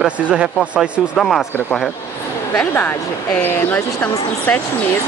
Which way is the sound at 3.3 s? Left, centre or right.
Left.